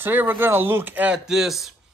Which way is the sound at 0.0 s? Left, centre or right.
Centre.